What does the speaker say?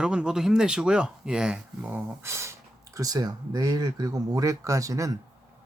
여러분 모두 힘내시고요. 예, 뭐 글쎄요. 내일 그리고 모레까지는.